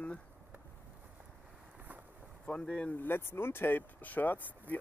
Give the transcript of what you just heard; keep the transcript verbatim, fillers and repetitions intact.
Von den letzten Untape-Shirts, die